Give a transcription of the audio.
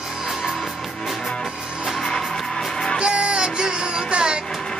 Get you back.